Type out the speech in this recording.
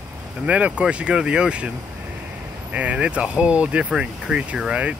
And then, of course, you go to the ocean, and it's a whole different creature, right?